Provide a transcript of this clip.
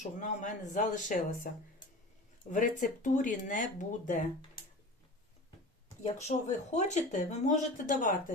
Що вона у мене залишилася. В рецептурі не буде. Якщо ви хочете, ви можете давати.